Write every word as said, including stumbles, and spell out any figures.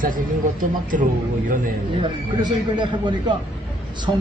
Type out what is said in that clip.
역사적인 것도 막 들어오고 이러네요. 예, 그래서 이걸 내가 해보니까 성.